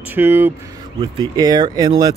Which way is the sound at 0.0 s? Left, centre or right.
Centre.